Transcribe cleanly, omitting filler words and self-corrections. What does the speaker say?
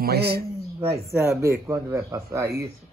Mas vai saber quando vai passar isso.